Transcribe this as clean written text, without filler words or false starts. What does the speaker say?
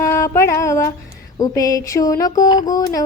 पडावा. उपेक्षू नको गुण.